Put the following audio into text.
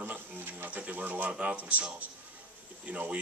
And I think they learned a lot about themselves. You know, we